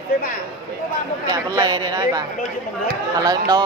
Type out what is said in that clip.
កប្លែទៀតហើយបាទឥឡូវដូ